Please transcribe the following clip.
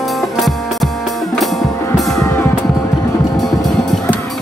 (no speech)